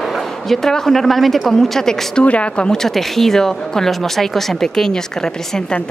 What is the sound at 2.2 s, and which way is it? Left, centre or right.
Speech, left.